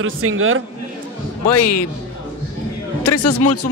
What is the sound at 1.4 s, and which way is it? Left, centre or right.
Speech, left.